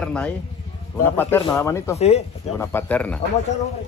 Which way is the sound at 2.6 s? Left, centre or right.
Centre.